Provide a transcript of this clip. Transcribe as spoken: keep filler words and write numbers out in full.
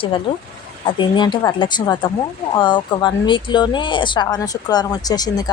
Festival. అది ఏంటి అంటే వరలక్ష్మి వ్రతము. ఒక వన్ వీక్లోనే శ్రావణ శుక్రవారం వచ్చేసింది.